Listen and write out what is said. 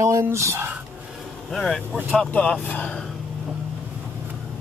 Gallons. All right, we're topped off.